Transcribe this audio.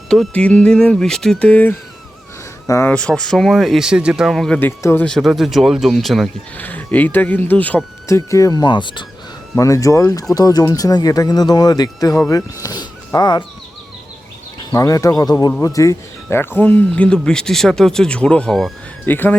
তো 3 দিনের বৃষ্টিতে সবসময় এসে যেটা আমাকে দেখতে হচ্ছে সেটা হচ্ছে জল জমছে নাকি, এইটা কিন্তু সবথেকে মাস্ট। মানে জল কোথাও জমছে নাকি এটা কিন্তু তোমরা দেখতে হবে। আর আমি একটা কথা বলবো যে এখন কিন্তু বৃষ্টির সাথে হচ্ছে ঝোড়ো হাওয়া এখানে।